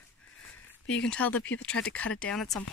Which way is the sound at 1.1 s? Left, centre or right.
Centre.